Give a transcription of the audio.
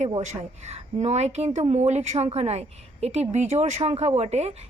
বসাই। 9 কিন্তু মৌলিক সংখ্যা নয়, এটি বিজোড় সংখ্যা বটে।